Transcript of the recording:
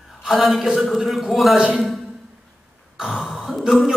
하나님께서 그들을 구원하신 큰 능력.